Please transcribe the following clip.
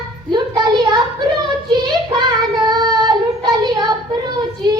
लुटली अब्रूची Khan, लुटली अब्रूची.